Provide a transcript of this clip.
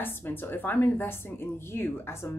So if I'm investing in you as a